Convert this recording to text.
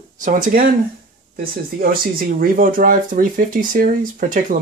So once again, this is the OCZ RevoDrive 350 series, particular